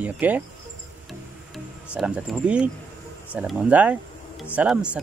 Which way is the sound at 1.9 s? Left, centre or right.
Centre.